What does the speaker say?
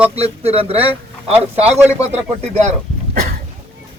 ಒಕ್ಲಿಸ್ತೀರಂದ್ರೆ ಅವ್ರಿಗೆ ಸಾಗುವಳಿ ಪತ್ರ ಕೊಟ್ಟಿದ್ಯಾರು?